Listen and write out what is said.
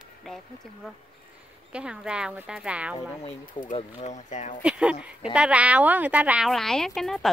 Đẹp hết chừng luôn. Cái hàng rào người ta rào mà. Nó nguyên cái khu rừng luôn hay sao? Người ta rào á, người ta rào lại á, cái nó tự.